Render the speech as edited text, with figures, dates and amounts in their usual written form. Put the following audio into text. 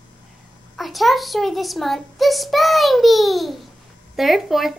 Our top story this month, the Spelling Bee! Third, fourth,